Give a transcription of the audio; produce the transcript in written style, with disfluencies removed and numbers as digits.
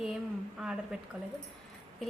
ఏం ఆర్డర్ పెట్టుకోలేదు.